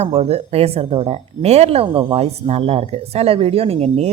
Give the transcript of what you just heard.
போது பேசுகிறதோட நேரில் உங்கள் வாய்ஸ் நல்லா இருக்குது. சில வீடியோ நீங்கள்.